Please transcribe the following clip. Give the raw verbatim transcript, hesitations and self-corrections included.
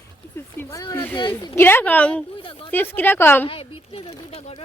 কিরকম চিপস, কিরকম?